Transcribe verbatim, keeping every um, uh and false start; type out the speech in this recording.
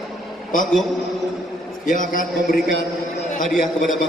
Panggung yang akan memberikan hadiah kepada Bang.